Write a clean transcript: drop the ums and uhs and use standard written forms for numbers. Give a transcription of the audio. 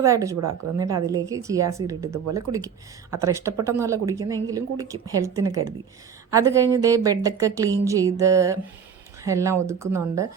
ചെറുതായിട്ട് ചൂടാക്കും. എന്നിട്ട് അതിലേക്ക് ചിയാ സീഡ് ഇട്ട് ഇതുപോലെ കുടിക്കും. അത്ര ഇഷ്ടപ്പെട്ടൊന്നുമല്ല കുടിക്കുന്നതെങ്കിലും കുടിക്കും, ഹെൽത്തിന് കരുതി. അത് കഴിഞ്ഞ് ഇതേ ബെഡൊക്കെ ക്ലീൻ ചെയ്ത് എല്ലാം ഒതുക്കുന്നുണ്ട്.